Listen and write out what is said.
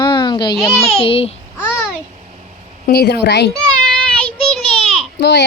ఇంకా ఈ అమ్మకి నీది నువ్వు రాయి. ఓ.